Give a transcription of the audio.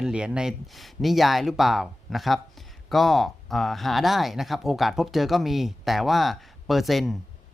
เหรียญในนิยายหรือเปล่านะครับ ก็หาได้นะครับ โอกาสพบเจอก็มีแต่ว่าเปอร์เซ็นต์